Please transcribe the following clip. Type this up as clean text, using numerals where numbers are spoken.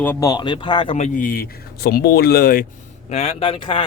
ตัวเบาะในผ้ากำมะหยี่สมบูรณ์เลยนะด้านข้าง